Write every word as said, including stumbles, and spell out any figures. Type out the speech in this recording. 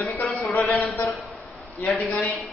समीकरण सोडवल्यानंतर या ठिकाणी.